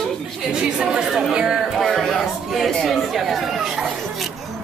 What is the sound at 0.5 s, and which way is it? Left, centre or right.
Speech, centre.